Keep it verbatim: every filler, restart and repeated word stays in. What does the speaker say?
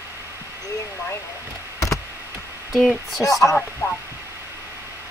You didn't mine it. Dude, just stop. No, I'm gonna stop.